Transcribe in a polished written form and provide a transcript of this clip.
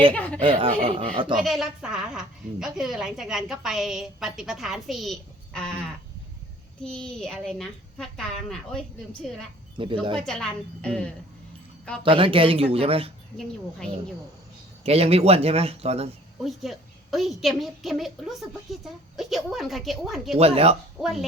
เออเอาต่อ ไม่ได้รักษาค่ะ อืม ก็คือหลังจากนั้นก็ไปปฏิปทานสี่ที่อะไรนะภาคกลางน่ะโอ้ยลืมชื่อละ ไม่เป็นไร หลวงพ่อจรันเออก็ไป ตอนนั้นแกยังอยู่ใช่ไหม ยังอยู่ค่ะยังอยู่ แกยังไม่อ้วนใช่ไหมตอนนั้น อุ้ยแกอุ้ยแกไม่รู้สึกว่าแกจะอุ้ยแกอ้วนค่ะแกอ้วนแก อ้วนแล้ว อ้วน.